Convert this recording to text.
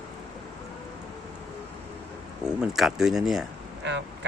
โอ้มันกัดด้วยนะเนี่ย อ้าว